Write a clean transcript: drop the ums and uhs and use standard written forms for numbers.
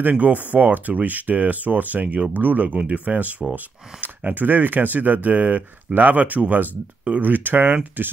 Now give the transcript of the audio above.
Didn't go far to reach the Svartsengi or Blue Lagoon Defense Force. And today we can see that the lava tube has returned. This